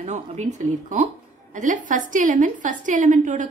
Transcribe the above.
அப்படின்னு சொல்லியிருக்கோம். அதுல ஃபர்ஸ்ட் எலிமெண்ட் ஃபர்ஸ்ட் எலிமெண்டோட.